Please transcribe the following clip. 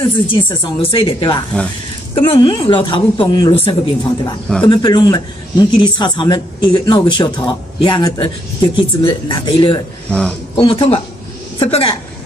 孙子已经13、16岁了，对吧？那么我老太婆拨我60个平方，对吧？那么拨弄嘛，我给伊拆厂嘛，一个弄个小套，两个就给子么拿对了。拨我通个，勿拨个。